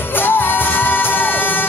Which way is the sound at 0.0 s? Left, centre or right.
Left.